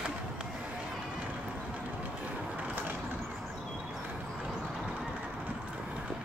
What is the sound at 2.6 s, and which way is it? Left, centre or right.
Vehicle, right.